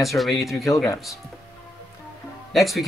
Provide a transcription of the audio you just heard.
Answer of 83 kilograms. Next, we